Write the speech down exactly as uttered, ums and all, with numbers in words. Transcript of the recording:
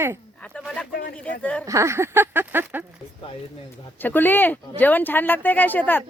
आता मला कोणी दिले तर. छकुली, जेवण छान लागतंय काय शेतात?